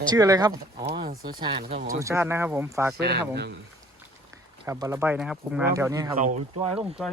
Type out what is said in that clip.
ชื่ออะไรครับ อ๋อสุชาติครับผม สุชาตินะครับผมฝากด้วยนะครับผม ครับบาลาใบนะครับคุมงานแถวนี้ครับผม จ้อยลงจ้อย